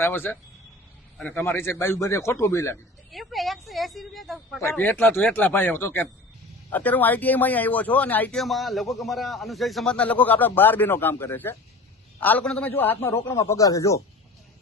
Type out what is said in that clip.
આવે છે અને તમારી છે બાયું બધે ખોટું બી લાગે. 180 રૂપિયા તો પગાર. એટલા તો એટલા ભાઈ તો કે. અત્યારે હું આઈટીઆઈમાં અહીંયા આવ્યો છું અને આઈટીઆઈમાં લગભગ અમારા અનુસૂચિત સમાજના લગભગ આપણા 12 બહેનો કામ કરે છે. આ લોકોને તમે જો હાથમાં રોકડામાં પગાર છે જો.